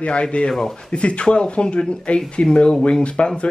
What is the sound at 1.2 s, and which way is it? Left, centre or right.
Speech, left.